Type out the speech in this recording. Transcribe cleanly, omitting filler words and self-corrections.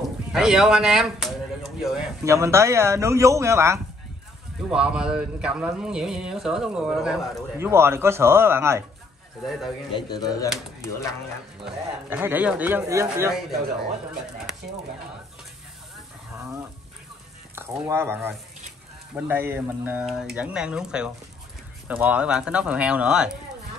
Thấy gì không anh em? Giờ mình tới nướng vú nha các bạn. Chú bò mà cầm lên muốn nhiễu nhiễu sữa xuống luôn anh em. Vú bò thì có sữa các bạn ơi. Để từ từ anh giữa lăn anh. Để vô, để vô, để vô, để vô. Khổ quá bạn ơi. Bên đây mình vẫn đang nướng phèo bò các bạn, tới nấu phèo heo nữa rồi.